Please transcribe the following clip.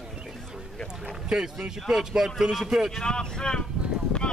Case, finish your pitch, bud. Finish your pitch.